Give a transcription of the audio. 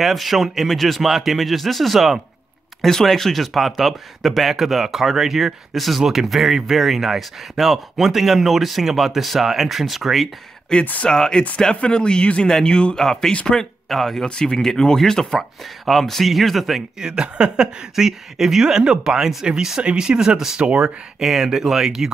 Have shown images, mock images. This is this one actually just popped up, the back of the card right here. This is looking very, very nice. Now, one thing I'm noticing about this entrance grate, it's definitely using that new faceprint. Let's see if we can get, well, here's the front. See, here's the thing. See, if you end up buying, if you see this at the store and like you